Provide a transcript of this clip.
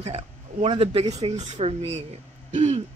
Okay, one of the biggest things for me.